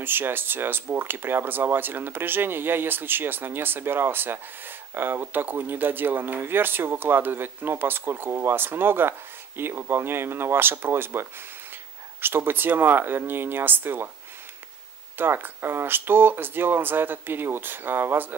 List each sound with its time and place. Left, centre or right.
0.0 s speech: right
15.1 s speech: right